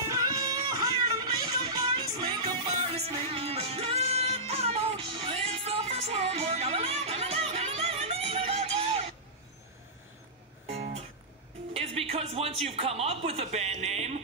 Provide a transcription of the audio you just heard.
Hired a makeup artist, makeup artist, make me look good. It's the First World War. Galileo, Galileo, Galileo, Galileo. Is because once you've come up with a band name,